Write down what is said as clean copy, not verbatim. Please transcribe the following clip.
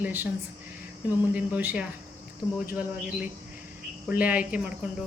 Relations. ನಿಮ್ಮ ಮುಂದಿನ ಭವಿಷ್ಯ ತುಂಬ ಉಜ್ವಲವಾಗಿರಲಿ. ಒಳ್ಳೆಯ ಆಯ್ಕೆ ಮಾಡಿಕೊಂಡು.